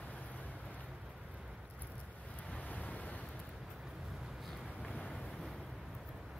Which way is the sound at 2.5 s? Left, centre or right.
Left.